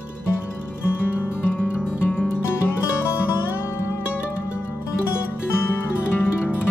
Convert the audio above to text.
(no speech)